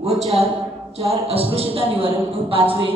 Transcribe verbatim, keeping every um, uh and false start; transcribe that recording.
व चार चार अस्पृश्यता निवारण और पांचवें।